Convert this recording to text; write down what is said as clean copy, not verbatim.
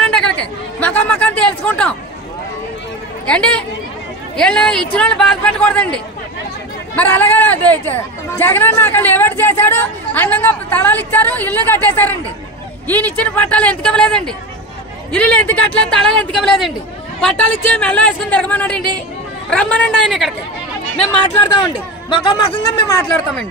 అక్కడికి మకం మకం తేల్చుకుంటాం అండి. వీళ్ళు ఇచ్చిన వాళ్ళు బాధ పెట్టకూడదండి. మరి అలాగే జగన్ అన్న అక్కడ లేవాడు చేశాడు, అందంగా స్థలాలు ఇచ్చారు, ఇల్లు కట్టేశారండి. ఈయన ఇచ్చిన పట్టాలు ఎందుకు ఇవ్వలేదండి? ఇల్లు ఎందుకు కట్టలేదు, స్థలాలు ఎందుకు ఇవ్వలేదండి? పట్టాలు ఇచ్చి మెల్ల వేసుకుని తిరగమన్నాడండి. రమ్మనండి ఆయన ఇక్కడికి, మేము మాట్లాడతామండి, ముఖం ముఖంగా మేము మాట్లాడతామండి.